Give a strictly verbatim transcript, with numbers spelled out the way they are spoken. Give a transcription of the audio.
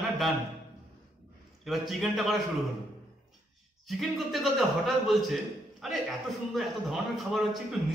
ডান। এবার চিকেনটা করা শুরু হলো। চিকেন করতে করতে হঠাৎ বলছে, আরে এত সুন্দর এত ধরনের খাবার হচ্ছে, একটু।